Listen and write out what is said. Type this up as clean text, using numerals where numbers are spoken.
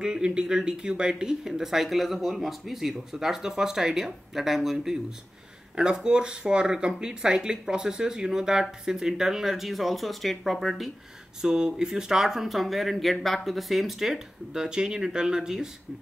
Integral dq by t in the cycle as a whole must be 0. So that's the first idea that I'm going to use. And of course, for complete cyclic processes, you know that since internal energy is also a state property, so if you start from somewhere and get back to the same state, the change in internal energy is